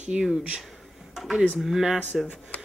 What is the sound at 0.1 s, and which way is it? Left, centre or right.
Speech, centre.